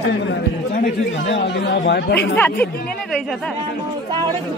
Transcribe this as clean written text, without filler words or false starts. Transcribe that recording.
चाँडै खिच भने अघि भए। साँच्चै तिनै नै रहेछ त।